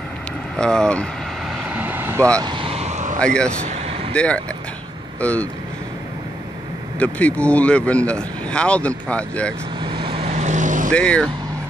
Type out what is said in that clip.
But I guess they're the people who live in the housing projects, they're